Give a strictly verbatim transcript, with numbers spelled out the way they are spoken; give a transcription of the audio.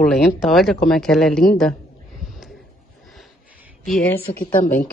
Suculenta, olha como é que ela é linda. E essa aqui também.